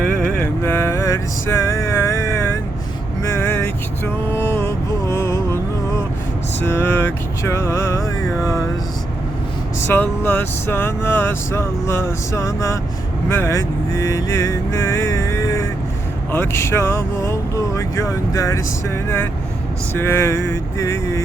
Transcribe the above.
Versen mektubunu sıkça yaz. Salla sana, salla sana mendilini. Akşam oldu, göndersene sevdiğini.